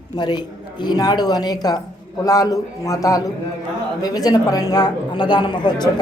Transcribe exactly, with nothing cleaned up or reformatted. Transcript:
మరి ఈనాడు అనేక కులాలు, మతాలు విభజన పరంగా అన్నదాన మహోత్సవ.